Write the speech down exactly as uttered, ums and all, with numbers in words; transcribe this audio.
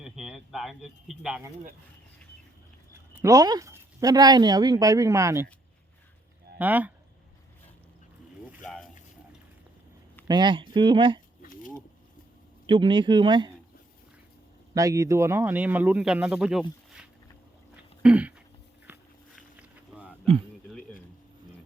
แหด่างจะทิ้งด่างกันนี่แหละ หลง เป็นไรเนี่ย วิ่งไปวิ่งมาเนี่ย ฮะ รู้ปลา เป็นไง คือไหม รู้ จุ่มนี้คือไหม ได้กี่ตัวเนาะอันนี้มาลุ้นกันนะท่านผู้ชม ว่าด่างมันจะเละเออเนี่ย